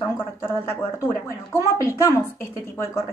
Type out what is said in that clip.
Un corrector de alta cobertura. Bueno, ¿cómo aplicamos este tipo de corrector?